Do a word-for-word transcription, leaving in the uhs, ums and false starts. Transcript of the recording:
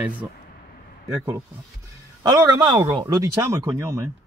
Mezzo. Eccolo qua. Allora Mauro, lo diciamo il cognome?